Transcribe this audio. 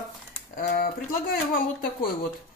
Предлагаю вам вот такой вот.